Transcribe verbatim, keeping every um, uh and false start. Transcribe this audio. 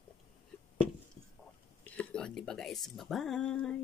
O, di ba guys? Bye-bye!